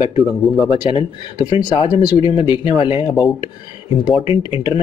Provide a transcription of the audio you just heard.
Back to Rangoon Baba channel. तो friends, आज हम इस वीडियो में देखने वाले हैं about important.